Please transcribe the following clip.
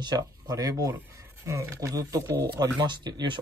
車、バレーボール。うん、こうずっとこうありまして、よいしょ。